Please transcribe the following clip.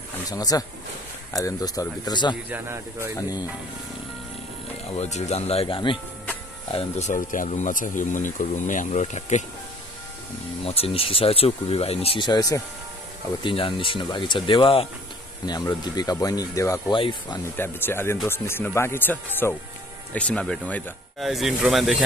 हामीसँग छ, आर्यन दोस्तहरू भित्र छ। अनि अब झिल जान लागेको हामी। आर्यन दोस्तहरू त्यहाँ रुममा छ, यो मुनिको रुममै हाम्रो ठ्याक्कै। अनि म चाहिँ निस्किसकेको छु, कुबी भाइ निस्किसकेको छ। अब तिनजना निस्किनु बाँकी छ, देवा अनि हाम्रो दिपिका बहिनी, देवाको वाइफ, अनि त्यहाँपछि आर्यन दोस्त निस्किनु बाँकी छ। सो एकछिनमा भेटौँ है त। इन्ट्रोमा देखे।